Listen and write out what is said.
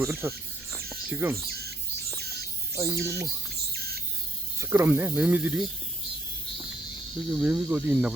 그래서 지금 아, 이게 뭐 시끄럽네. 매미들이. 여기 매미가 어디 있나.